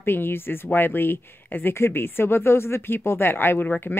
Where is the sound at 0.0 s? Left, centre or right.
Left.